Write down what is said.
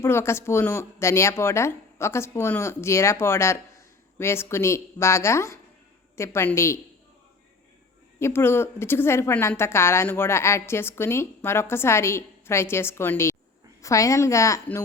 ఇప్పుడు ఒక స్పూను ధనియా పౌడర్, ఒక స్పూను జీరా పౌడర్ వేసుకుని బాగా తిప్పండి. ఇప్పుడు రుచికి సరిపడినంత కారాన్ని కూడా యాడ్ చేసుకుని మరొకసారి ఫ్రై చేసుకోండి. ఫైనల్గా.